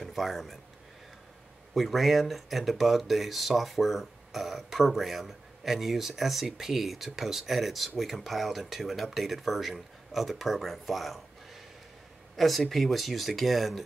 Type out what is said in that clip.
environment. We ran and debugged the software program and used SCP to post edits we compiled into an updated version of the program file. SCP was used again